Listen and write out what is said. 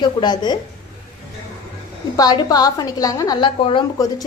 கூடாது. இப்போ அடுப்பை ஆஃப் பண்ணிக்கலாங்க. நல்லா குழம்பு கொதிச்சு.